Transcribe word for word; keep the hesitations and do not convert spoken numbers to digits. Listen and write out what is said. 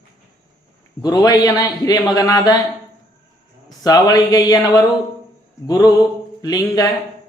ಗುರುವಯ್ಯನ ಹಿರಿಯ ಮಗನಾದ ಸಾವಳಿಗಯ್ಯನವರು ಗುರು ಲಿಂಗ.